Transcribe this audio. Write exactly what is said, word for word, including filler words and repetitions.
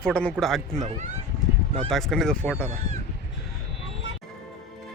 ಫೋಟೋನು ಕೂಡ ಹಾಕ್ತೀವಿ ನಾವು ನಾವು ತಾಕ್ಸ್ಕೊಂಡಿದ್ದು ಫೋಟೋನ.